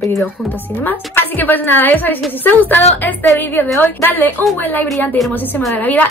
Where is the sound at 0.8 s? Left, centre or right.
Left.